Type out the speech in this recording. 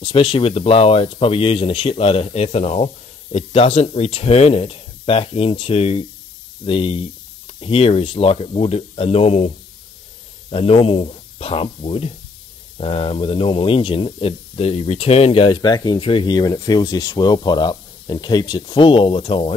Especially with the blower, it's probably using a shitload of ethanol. It doesn't return it back into the here is like it would a normal pump would, with a normal engine. The return goes back in through here and it fills this swirl pot up and keeps it full all the time.